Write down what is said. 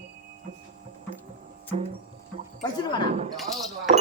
வச்சிருவாடா.